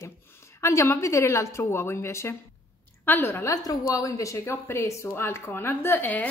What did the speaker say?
Andiamo a vedere l'altro uovo invece. Allora, l'altro uovo invece che ho preso al Conad è